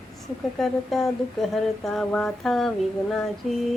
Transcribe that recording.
सुख करता दुःख हरता वाथा विघ्नाची.